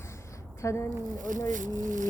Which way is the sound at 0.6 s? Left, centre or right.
Left.